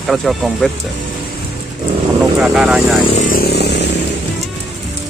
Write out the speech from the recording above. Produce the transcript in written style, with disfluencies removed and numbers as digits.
Juga komplit, penuh kakarannya ini.